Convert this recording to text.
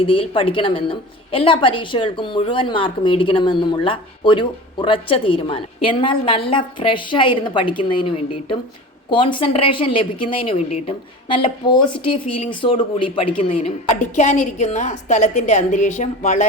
രീതിയിൽ പഠിക്കണമെന്നും എല്ലാ പരീക്ഷകൾക്കും മുഴുവൻ മാർക്ക് മേടിക്കണമെന്നുമുള്ള ഒരു ഉറച്ച തീരുമാനം. എന്നാൽ നല്ല ഫ്രഷായിരുന്ന് പഠിക്കുന്നതിന് വേണ്ടിയിട്ടും കോൺസെൻട്രേഷൻ ലഭിക്കുന്നതിന് വേണ്ടിയിട്ടും നല്ല പോസിറ്റീവ് ഫീലിങ്സോട് കൂടി പഠിക്കുന്നതിനും പഠിക്കാനിരിക്കുന്ന സ്ഥലത്തിന്റെ അന്തരീക്ഷം വളരെ